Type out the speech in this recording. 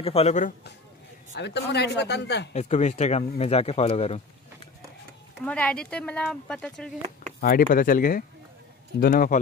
के फॉलो करो। अबे तो मोर आईडी बता ना। इसको भी इंस्टाग्राम में जाके फॉलो करो। मोर आईडी तो मतलब पता चल गया। आईडी पता चल गया है, दोनों को फॉलो।